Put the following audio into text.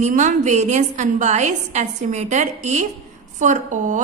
Minimum variance unbiased estimator if for all.